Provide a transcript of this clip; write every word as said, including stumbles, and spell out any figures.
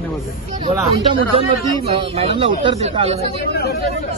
कोणत्या मुद्द्यांवरती मॅडमला उत्तर देता आलं नाही?